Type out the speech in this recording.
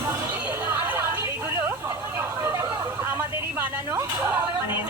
এগুলো আমাদেরই বানানো, মানে।